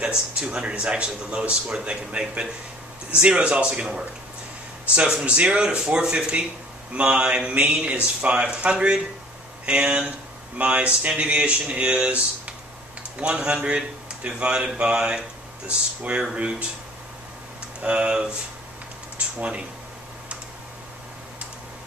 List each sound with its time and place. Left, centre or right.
0.0 s speech: centre
17.8 s speech: centre